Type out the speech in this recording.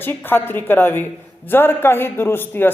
खात्री करावी. जर काही दुरुस्ती.